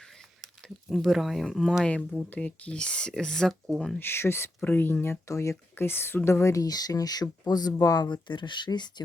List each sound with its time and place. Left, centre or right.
0.9 s speech: centre
2.1 s speech: centre
4.0 s speech: left